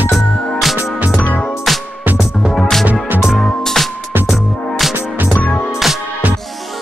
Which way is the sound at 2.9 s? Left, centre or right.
Right.